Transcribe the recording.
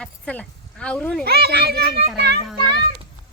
आता चला आवरून आहे ना, चहा बिर्याणी करायला जावं लागेल.